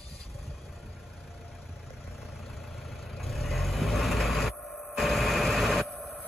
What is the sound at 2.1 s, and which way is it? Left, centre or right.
Vehicle, centre.